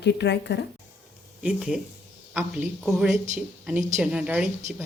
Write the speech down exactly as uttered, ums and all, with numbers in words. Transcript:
की ट्राय करा. इथे आपली कोहळ्याची आणि चणा डाळीची.